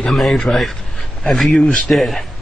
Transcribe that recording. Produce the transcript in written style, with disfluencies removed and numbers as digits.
Mega Drive. I've used it.